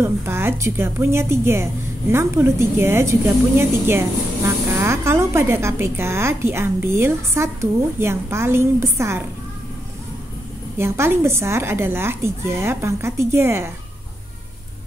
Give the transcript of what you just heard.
4 juga punya 3, 63 juga punya 3. Maka kalau pada KPK diambil satu yang paling besar. Yang paling besar adalah 3 pangkat 3.